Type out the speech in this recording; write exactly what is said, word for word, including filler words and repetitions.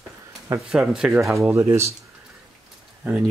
I haven't figured out how old it is. And then you